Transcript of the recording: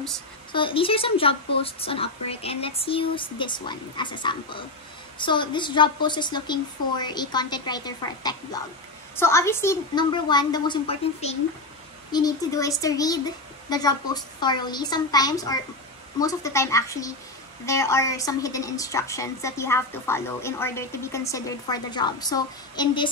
So these are some job posts on Upwork, and let's use this one as a sample. So this job post is looking for a content writer for a tech blog. So obviously, number one, the most important thing you need to do is to read the job post thoroughly. Sometimes, or most of the time actually, there are some hidden instructions that you have to follow in order to be considered for the job. So in this